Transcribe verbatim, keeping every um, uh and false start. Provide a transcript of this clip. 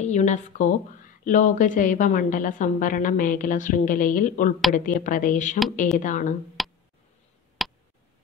UNESCO ലോക ജൈവമണ്ഡല സംവരണ മേഖല ശൃംഖലയിൽ ഉൾപ്പെടുത്തിയ പ്രദേശം ഏതാണ്?